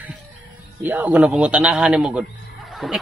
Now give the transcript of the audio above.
Yaw, guna pangutanahan nimo gud. Kung.